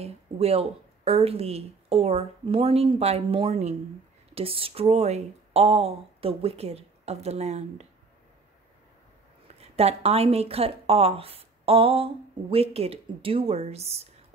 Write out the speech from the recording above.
Will early or morning by morning destroy all the wicked of the land, that I may cut off all wicked doers.